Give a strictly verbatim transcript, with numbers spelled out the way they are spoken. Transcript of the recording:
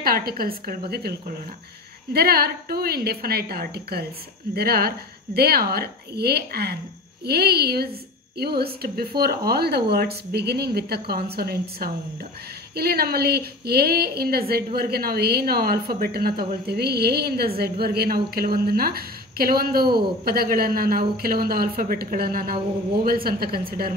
ಆರ್ಟಿಕಲ್ಸ್ಗಳ ಬಗ್ಗೆ ತಿಳ್ಕೊಳ್ಳೋಣ. There are two indefinite articles. There are they are a, an. A is used before all the words beginning with a consonant sound. ಇಲ್ಲಿ ನಮ್ಮಲ್ಲಿ A ಇಂದ ಝೆಡ್ವರೆಗೆ ನಾವು ಏನು ಆಲ್ಫಾಬೆಟನ್ನು ತಗೊಳ್ತೀವಿ, ಎ ಇಂದ ಝೆಡ್ವರೆಗೆ ನಾವು ಕೆಲವೊಂದನ್ನು ಕೆಲವೊಂದು ಪದಗಳನ್ನು ನಾವು ಕೆಲವೊಂದು ಆಲ್ಫಾಬೆಟ್ಗಳನ್ನು ನಾವು ವೋವೆಲ್ಸ್ ಅಂತ ಕನ್ಸಿಡರ್.